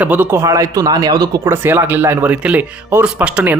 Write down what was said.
ಬದುಕು ಹಾಳಾಯ್ತು, ನಾನು ಯಾವುದಕ್ಕೂ ಕೂಡ ಸೇಲಾಗ್ಲಿಲ್ಲ ಎನ್ನುವ ರೀತಿಯಲ್ಲಿ ಅವರು ಸ್ಪಷ್ಟನೆಯನ್ನು.